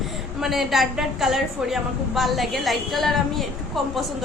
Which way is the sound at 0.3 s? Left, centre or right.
Centre.